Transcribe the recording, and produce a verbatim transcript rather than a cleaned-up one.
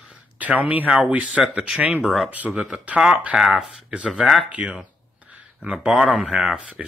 Tell me how we set the chamber up so that the top half is a vacuum and the bottom half is